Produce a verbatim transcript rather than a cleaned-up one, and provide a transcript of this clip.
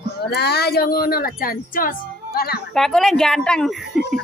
Lah yo ngono lah, jancos. Bakule ganteng.